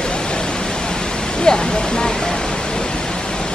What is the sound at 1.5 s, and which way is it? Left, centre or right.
Speech, left.